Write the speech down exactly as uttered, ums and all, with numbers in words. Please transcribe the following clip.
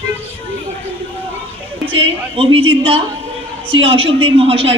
অভিজিৎ দা, শ্রী অশোক দেব মহাশয়।